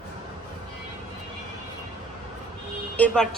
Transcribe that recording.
এবার।